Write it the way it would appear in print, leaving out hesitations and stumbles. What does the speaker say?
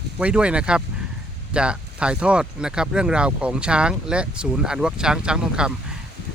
ไว้ด้วยนะครับ จะถ่ายทอดนะครับเรื่องราวของช้างและศูนย์อนุรักษ์ช้างช้างทองคำ